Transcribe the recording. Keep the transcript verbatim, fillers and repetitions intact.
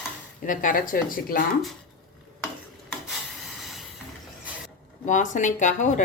இதை கரைச்சி வச்சுக்கலாம். வாசனைக்காக ஒரு